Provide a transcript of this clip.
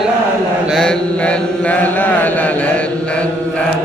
ला ला ला ला ला ला ला।